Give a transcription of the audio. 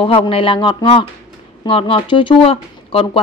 Màu hồng này là ngọt ngọt, ngọt ngọt chua chua. Còn quả